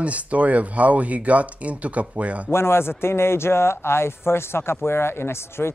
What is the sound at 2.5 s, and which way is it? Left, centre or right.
Speech, left.